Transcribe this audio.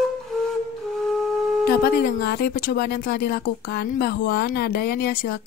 Dapat didengar di percobaan yang telah dilakukan bahwa nada yang dihasilkan